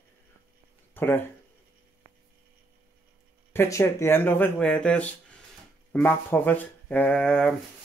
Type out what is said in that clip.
Put a picture at the end of it where it is, a map of it.